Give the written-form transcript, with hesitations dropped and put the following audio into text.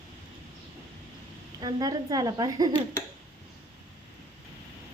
अंधारच झाला पण.